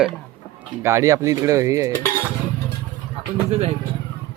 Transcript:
गाडी आपली तिकडे हे आहे. आपण तिथं जायचं.